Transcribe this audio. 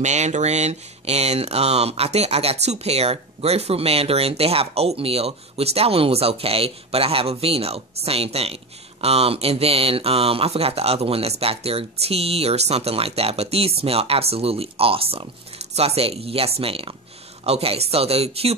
Mandarin, and I think I got two pair, grapefruit mandarin. They have oatmeal, which that one was okay, but I have Aveeno, same thing. And then I forgot the other one that's back there, tea or something like that. But these smell absolutely awesome. So I said, yes, ma'am. Okay, so the